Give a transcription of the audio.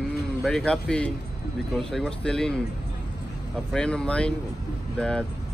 I'm very happy because I was telling a friend of mine that